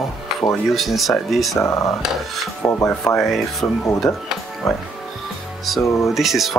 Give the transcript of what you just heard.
For use inside this 4x5 film holder, right? So this is